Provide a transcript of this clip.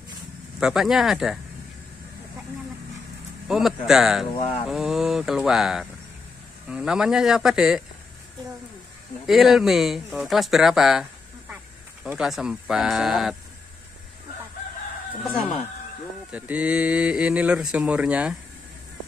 Bapaknya ada? Bapaknya medal. Oh, medal. Keluar. Oh, keluar. Namanya siapa, Dek? Ilmi. Ilmi. Oh, kelas berapa? 4. Oh, kelas 4. 4. Sama. Jadi ini lur sumurnya.